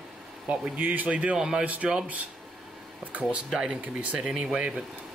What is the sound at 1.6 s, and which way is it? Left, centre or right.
Speech, right.